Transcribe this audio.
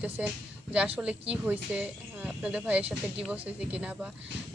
যে আসলে কি হয়েছে, আপনাদের ভাইয়ের সাথে ডিভোর্স হয়েছে কিনা বা।